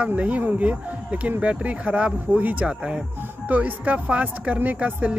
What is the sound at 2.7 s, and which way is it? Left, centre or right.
Speech, centre.